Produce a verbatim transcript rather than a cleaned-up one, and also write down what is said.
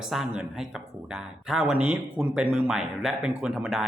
สร้างเงินให้กับครูได้ ถ้าวันนี้คุณเป็นมือใหม่และเป็นคนธรรมดา